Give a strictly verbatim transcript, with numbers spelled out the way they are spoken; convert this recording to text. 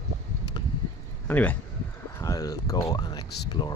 Anyway, I'll go and explore.